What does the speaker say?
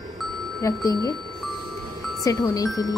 रख देंगे सेट होने के लिए।